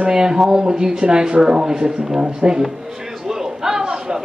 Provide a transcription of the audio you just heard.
Man home with you tonight for only $15. Thank you. She is little.